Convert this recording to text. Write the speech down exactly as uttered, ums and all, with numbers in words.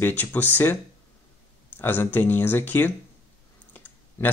B tipo C, as anteninhas aqui.